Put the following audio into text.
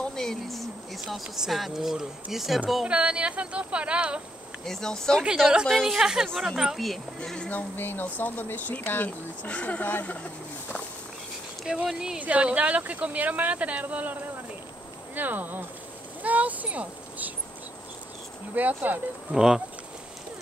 Neles. Eles são assustados. Seguro. Isso é bom. Pero Daniela, están todos parados. Eles não são tão Porque yo los tenía mansos assim. alborotados. Eles não vêm, não são domesticados, eles são selvagens. Qué bonito. Sí, ahorita los que comieron van a tener dolor de barriga. No. Não, senhor. Gilberto, Ó.